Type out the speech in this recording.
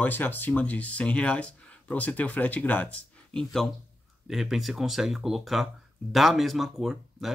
Acima de R$ 100 para você ter o frete grátis. Então, de repente você consegue colocar da mesma cor, né?